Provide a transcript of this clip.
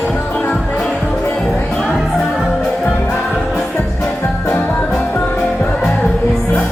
Kocham tej lubię, tej pocałuję, a chusteczkę za tą albo tobie podaruję.